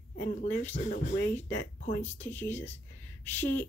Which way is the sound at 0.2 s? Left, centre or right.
Left.